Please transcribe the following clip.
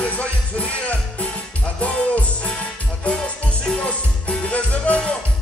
Hoy en su día, a todos los músicos y desde luego.